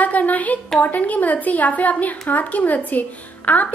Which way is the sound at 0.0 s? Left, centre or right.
Left.